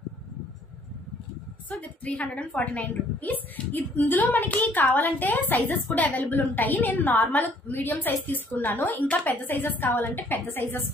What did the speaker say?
So 349 rupees. ఇందులో మనకి కావాలంటే సైజెస్ కూడా అవైలబుల్ ఉంటాయి. నేను normal medium size తీసుకున్నాను. ఇంకా పెద్ద సైజెస్ కావాలంటే పెద్ద సైజెస్.